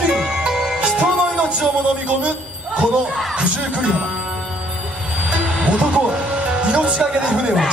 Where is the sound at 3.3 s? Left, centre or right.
Right.